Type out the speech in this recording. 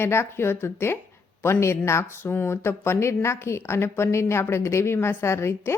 રાખ્યું હતું તે પનીર નાખશું. તો પનીર નાખી અને પનીરને આપણે ગ્રેવીમાં સારી રીતે.